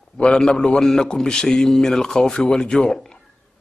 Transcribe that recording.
Wala nabluwannakum bi shay'in min al xawfi wal juu.